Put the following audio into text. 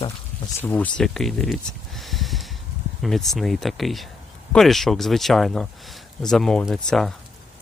Ось вус який, дивіться. Міцний такий. Корішок, звичайно, замовниця.